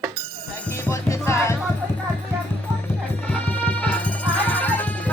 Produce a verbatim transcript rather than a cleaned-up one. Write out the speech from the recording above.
তাই কি বলতে চাই? আর আমার।